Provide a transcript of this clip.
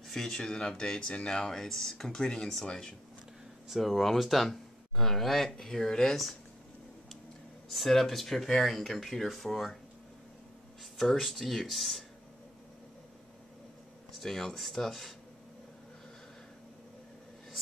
Features and updates, and now it's completing installation. So we're almost done. Alright, here it is. Setup is preparing your computer for first use. It's doing all the stuff.